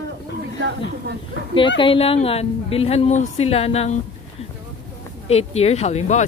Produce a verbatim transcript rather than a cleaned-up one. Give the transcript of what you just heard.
Kaya kailangan bilhan mo sila ng eight years. Halimbawa,